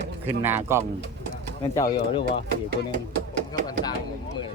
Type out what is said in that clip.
ขึ้นหน้ากล้อง แม่นเจ้าอยู่หรือบ่ อีกผู้หนึ่ง ผมกับอาจารย์มือ